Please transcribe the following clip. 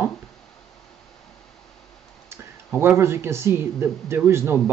However, as you can see, there is no